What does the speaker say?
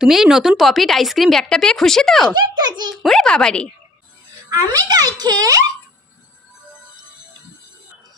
তুমি এই নতুন পপিট আইসক্রিম ব্যাগটা পেয়ে খুশি তো? ওরে বাবারে। আমি দই খেয়ে।